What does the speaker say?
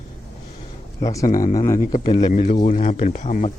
ลักษณะนั้นอันนี้ก็เป็นอะไรไม่รู้นะครับเป็นผ้ามัด